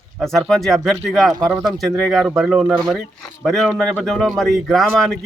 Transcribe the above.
సర్పంచ్ అభ్యర్థిగా పర్వతం చంద్రయ్య గారు బరిలో ఉన్నారు. మరి బరిలో ఉన్న నేపథ్యంలో మరి ఈ గ్రామానికి